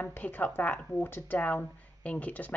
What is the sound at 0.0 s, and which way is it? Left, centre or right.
A woman's voice, left.